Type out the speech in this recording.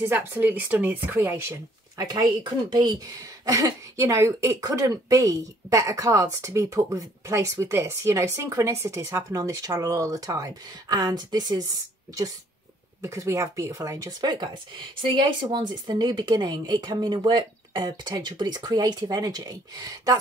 Is absolutely stunning. It's creation. Okay, it couldn't be, you know, it couldn't be better cards to be put with place with this. You know, synchronicities happen on this channel all the time, and this is just because we have beautiful angel spirit guides. So the Ace of Wands, it's the new beginning. It can mean a work potential, but it's creative energy. That's